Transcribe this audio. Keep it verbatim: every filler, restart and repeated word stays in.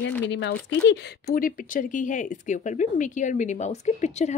And Minnie mouse की ही पूरी picture की है। इसके ऊपर भी मिकी और मिनी माउस की पिक्चर।